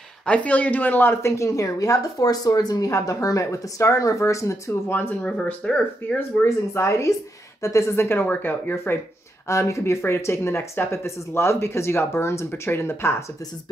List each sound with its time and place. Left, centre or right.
0.3 s speech: centre
1.2 s a woman's voice: left
5.2 s speech: centre
6.1 s speech: left
9.5 s speech: left